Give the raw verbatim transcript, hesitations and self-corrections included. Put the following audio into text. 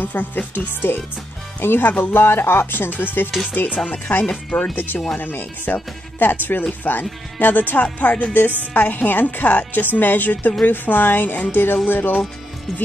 From fifty states. And you have a lot of options with fifty states on the kind of bird that you want to make. So that's really fun. Now the top part of this I hand cut, just measured the roof line and did a little